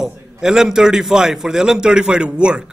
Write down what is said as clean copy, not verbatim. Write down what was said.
LM35, for the LM35 to work.